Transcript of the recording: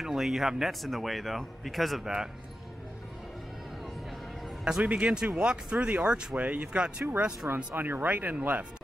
You have nets in the way though, because of that. As we begin to walk through the archway, you've got two restaurants on your right and left.